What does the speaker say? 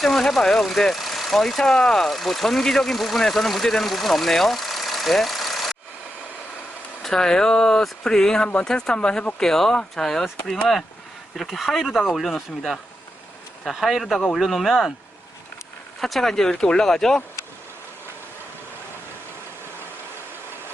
설정을 해봐요. 근데 이 차 뭐 전기적인 부분에서는 문제되는 부분 없네요. 예. 자, 에어 스프링 한번 테스트 한번 해볼게요. 자, 에어 스프링을 이렇게 하이로다가 올려놓습니다. 자, 하이로다가 올려놓으면 차체가 이제 이렇게 올라가죠.